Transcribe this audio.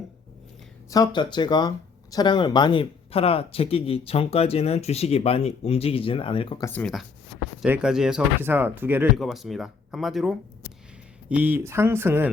사업 자체가 차량을 많이 팔아 제끼기 전까지는 주식이 많이 움직이지는 않을 것 같습니다. 자, 여기까지 해서 기사 두 개를 읽어봤습니다. 한마디로 이 상승은